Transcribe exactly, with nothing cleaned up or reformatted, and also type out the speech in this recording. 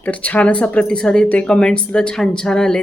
तर छान असा प्रतिसाद येतोय, कमेंट्ससुद्धा छान छान आले.